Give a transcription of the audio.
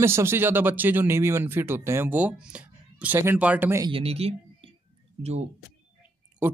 में सबसे ज़्यादा बच्चे जो नेवी में अनफिट होते हैं वो सेकंड पार्ट में, यानी कि जो।